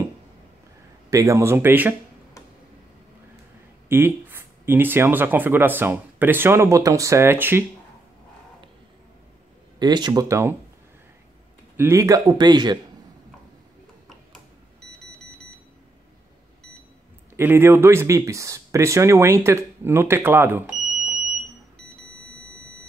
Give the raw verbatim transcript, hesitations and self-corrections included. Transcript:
Pegamos um pager e iniciamos a configuração. Pressiona o botão sete, este botão, liga o pager. Ele deu dois bips. Pressione o Enter no teclado.